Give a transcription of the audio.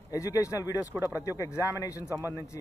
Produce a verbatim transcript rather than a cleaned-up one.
Educational videos కూడా ప్రతి ఒక్క ఎగ్జామినేషన్ సంబంధించి.